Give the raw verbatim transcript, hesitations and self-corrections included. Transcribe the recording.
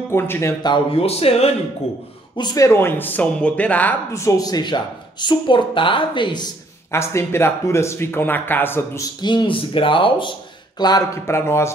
Continental e oceânico, os verões são moderados, ou seja, suportáveis, as temperaturas ficam na casa dos quinze graus. Claro que para nós